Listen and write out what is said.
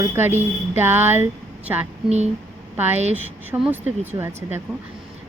তরকারি, ডাল, চাটনি, পায়েস সমস্ত কিছু আছে দেখো।